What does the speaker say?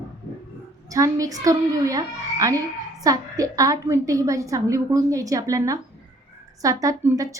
छान मिक्स करून घेऊया आणि 7 ते 8 मिनटे ही भाजी चांगली उकळून घ्यायची आपल्याला. 7-8 मिनटात.